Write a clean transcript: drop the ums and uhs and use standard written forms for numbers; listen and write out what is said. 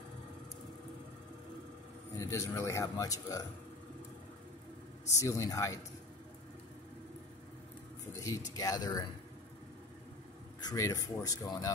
And it doesn't really have much of a ceiling height for the heat to gather and create a force going up.